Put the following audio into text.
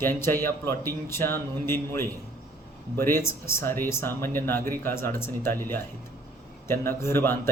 त्यांच्या या प्लॉटिंगच्या नोंदींमुळे बरेच सारे सामान्य नागरिक आज अडचणीत आलेले आहेत. त्यांना घर बांधता.